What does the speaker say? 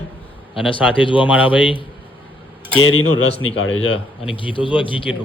અને સાથે જુઓ મારા ભાઈ કેરીનો રસ નીકાળ્યો છે. અને ઘી તો જુઓ, ઘી કેટલું.